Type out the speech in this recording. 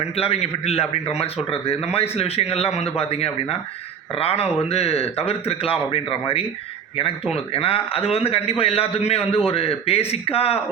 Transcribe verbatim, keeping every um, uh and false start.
மென்டலாகவே இங்கே ஃபிட் இல்லை அப்படின்ற மாதிரி சொல்கிறது, இந்த மாதிரி சில விஷயங்கள்லாம் வந்து பார்த்தீங்க அப்படின்னா ராணவ் வந்து தவிர்த்திருக்கலாம் அப்படின்ற மாதிரி எனக்கு தோணுது. ஏன்னா அது வந்து கண்டிப்பாக எல்லாத்துக்குமே வந்து ஒரு பேசிக்காக.